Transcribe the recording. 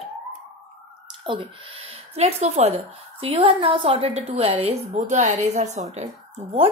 Okay, so let's go further. So you have now sorted the two arrays. Both the arrays are sorted. What